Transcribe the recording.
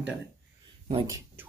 Done it in like